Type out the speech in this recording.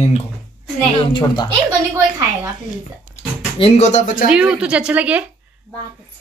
इनको नहीं छोड़ता। इनको नहीं कोई खाएगा प्लीज। इनको तो बचा। रियू तुझे अच्छे लगे? बात।